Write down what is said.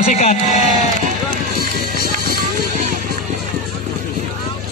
Saksikan.